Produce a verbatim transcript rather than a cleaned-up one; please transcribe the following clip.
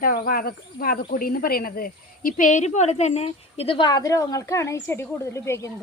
വാത വാതക്കൊടി എന്ന് പറയുന്നത്. ഈ പേര് പോലെ തന്നെ ഇത് വാതരോഗങ്ങൾക്കാണ് ഈ ചെടി കൂടുതൽ ഉപയോഗിക്കുന്നത്.